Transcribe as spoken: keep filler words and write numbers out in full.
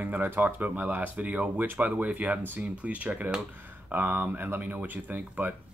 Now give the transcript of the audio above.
That I talked about in my last video, which, by the way, if you haven't seen, please check it out um, and let me know what you think. But